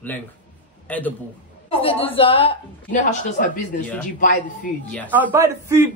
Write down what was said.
Length. Edible. The dessert. You know how she does her business? Yeah. Would you buy the food? Yes. I'll buy the food.